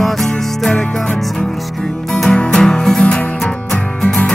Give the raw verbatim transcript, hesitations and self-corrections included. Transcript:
Lost in static on a T V screen.